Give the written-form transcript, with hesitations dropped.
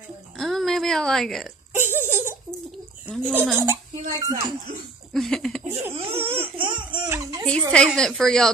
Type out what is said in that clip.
Oh, maybe I like it. I don't know. He likes that one. He's tasting it for y'all.